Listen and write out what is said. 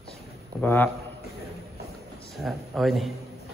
Pak. Oh ini.